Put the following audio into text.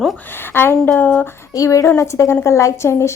And ఈ video నచ్చితే కనుక లైక్ చేయండి.